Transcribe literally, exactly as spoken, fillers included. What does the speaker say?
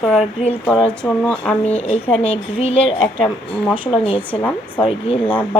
করার গ্রিল করার জন্য আমি এখানে গ্রিলের একটা মশলা নিয়েছিলাম, সরি গ্রিল না।